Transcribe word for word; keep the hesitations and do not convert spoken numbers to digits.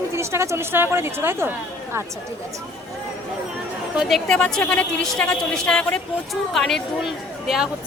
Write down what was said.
তিরিশ টাকা চল্লিশ টাকা করে দিচ্ছ, তাই তো? আচ্ছা, ঠিক আছে। তো দেখতে পাচ্ছ এখানে তিরিশ টাকা চল্লিশ টাকা করে প্রচুর কানের দুল দেওয়া হচ্ছে।